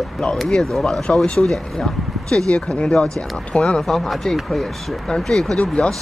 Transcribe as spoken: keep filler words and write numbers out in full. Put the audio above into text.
老的叶子我把它稍微修剪一下，这些肯定都要剪了。同样的方法，这一颗也是，但是这一颗就比较。